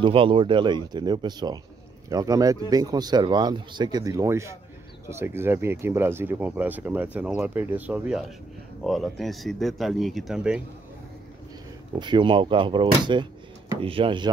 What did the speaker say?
Do valor dela aí, entendeu, pessoal? É uma caminhonete bem conservada, você que é de longe, se você quiser vir aqui em Brasília comprar essa caminhonete, você não vai perder sua viagem. Ó, ela tem esse detalhinho aqui também. Vou filmar o carro para você e já já.